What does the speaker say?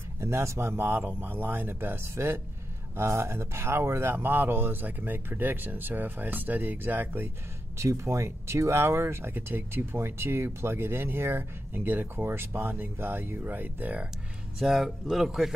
And that's my model, my line of best fit. And the power of that model is I can make predictions. So if I study exactly 2.2 hours, I could take 2.2, plug it in here, and get a corresponding value right there. So a little quick